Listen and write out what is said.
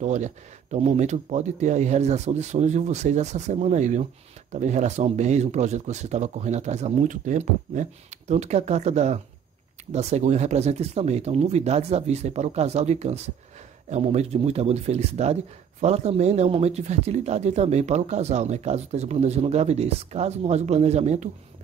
Então, o momento pode ter aí realização de sonhos de vocês essa semana aí, viu? Também em relação a bens, um projeto que você estava correndo atrás há muito tempo, né? Tanto que a carta da cegonha representa isso também. Então, novidades à vista aí para o casal de Câncer. É um momento de muita amor e felicidade. Fala também, né, um momento de fertilidade também para o casal, né? Caso esteja planejando gravidez. Caso não haja um planejamento,